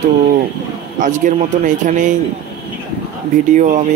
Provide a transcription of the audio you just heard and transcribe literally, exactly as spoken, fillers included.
তো আজকের মতন এইখানেই ভিডিও আমি।